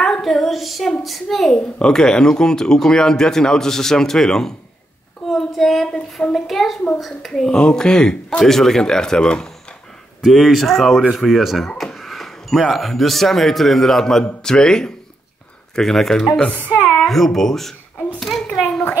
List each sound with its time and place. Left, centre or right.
0.0 s child singing: centre
1.0 s speech: centre
1.8 s speech: centre
5.3 s a sound: centre
6.3 s speech: centre
16.4 s speech: left
17.0 s speech: centre
18.2 s a sound: centre